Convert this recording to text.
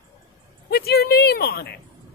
With your name on it.